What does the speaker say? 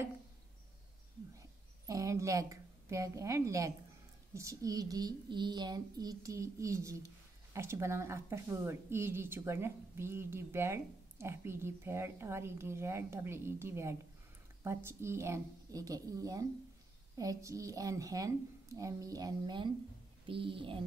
And leg, peg and leg. یہِ چھِ ED, EN, ET, EG۔ اَسہِ چھِ بَناوٕنۍ اَتھ پٮ۪ٹھ وٲڈ۔ ED چھُ گۄڈٕنٮ۪تھ، BED bed, FED fed, RED red, WED wed۔ پَتہٕ چھِ EN، ییٚکیٛاہ EN، HEN hen, MEN men, PEN۔